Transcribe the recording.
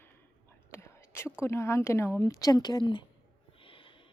축구는 안개는 엄청 꼈네.